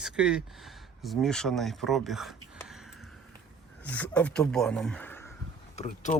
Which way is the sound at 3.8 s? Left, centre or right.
Centre.